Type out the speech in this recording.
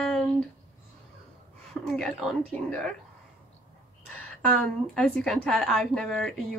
And get on Tinder. As you can tell, I've never